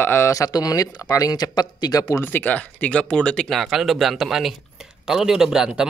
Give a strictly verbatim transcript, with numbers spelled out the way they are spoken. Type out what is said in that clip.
Uh, satu menit paling cepat tiga puluh detik ah, tiga puluh detik. Nah, kan udah berantem ah nih. Kalau dia udah berantem,